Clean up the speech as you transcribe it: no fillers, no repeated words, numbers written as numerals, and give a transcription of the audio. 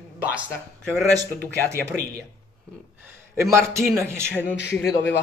Basta, cioè il resto Ducati, Aprilia. E Martin che, cioè, non ci credo, aveva